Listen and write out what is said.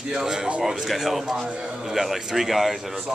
We've always got help. We've got like three guys that are.